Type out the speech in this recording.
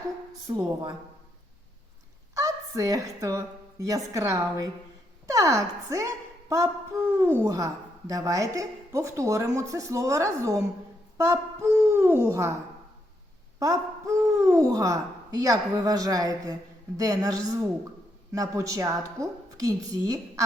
Слова. А це хто яскравий? Так, це папуга. Давайте повторимо це слово разом. Папуга. Папуга. Як ви вважаєте, де наш звук? На початку, в кінці.